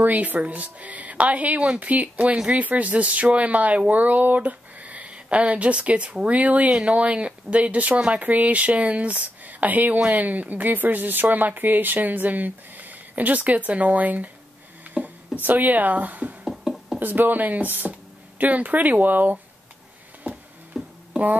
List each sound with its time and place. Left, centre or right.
0.0 s speech: right
2.3 s speech: centre
2.6 s speech: right
16.4 s a sound: centre
17.0 s speech: right
20.2 s music: centre